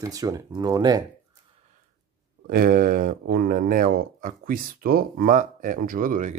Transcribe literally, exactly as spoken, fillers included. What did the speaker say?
Attenzione, non è eh, un neo acquisto, ma è un giocatore che